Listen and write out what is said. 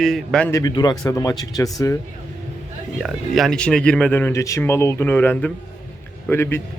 Ben de bir duraksadım açıkçası. Yani içine girmeden önce Çin malı olduğunu öğrendim. Böyle bir